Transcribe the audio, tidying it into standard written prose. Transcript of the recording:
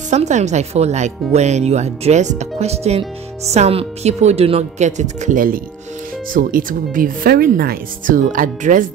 Sometimes I feel like when you address a question, some people do not get it clearly. So it will be very nice to address.